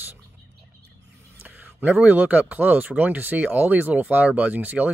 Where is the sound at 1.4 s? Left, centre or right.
Right.